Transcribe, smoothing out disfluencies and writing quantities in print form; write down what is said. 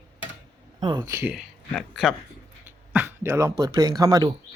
โอเคนะครับ เดี๋ยวลองเปิดเพลงเข้ามาดู